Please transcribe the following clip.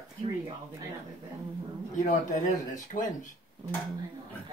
Three altogether then. You know what that is? It's twins. Mm-hmm.